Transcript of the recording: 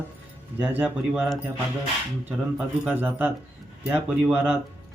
ज्या ज्या परिवारात ह्या चरण पादुका जातात त्या परिवारात.